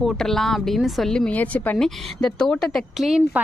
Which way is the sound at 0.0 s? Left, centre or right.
Centre.